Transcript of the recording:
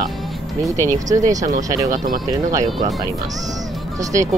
右手に普通電車の車両が止まっているのがよくわかります。そしてこ